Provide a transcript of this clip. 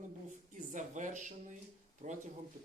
Був і завершений протягом.